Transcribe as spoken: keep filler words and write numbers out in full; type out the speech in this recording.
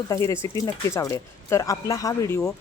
ही recipe नक्कीच आवडेल. तर आपला हा व्हिडिओ.